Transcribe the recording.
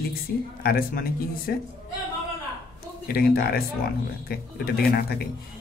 লিখছি। RS মানে কি হয়েছে? এটা কিন্তু RS1 হবে। ওকে, এটার দিকে না থাকেই।